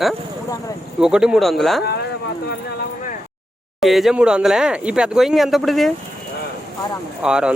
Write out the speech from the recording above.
ఒకటి 300 కేజీ 300. ఈ పెద్ద గోయింగ్ ఎంత ఇప్పుడు ఇది? 600.